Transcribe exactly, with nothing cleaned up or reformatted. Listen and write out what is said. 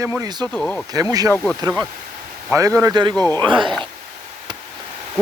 장애물이 있어도 개무시하고 들어가 반려견을 데리고.